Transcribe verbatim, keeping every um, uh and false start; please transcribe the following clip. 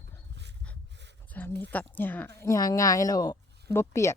สามีตัดหญ้าหญ้าง่ายแล้วบ่เปียก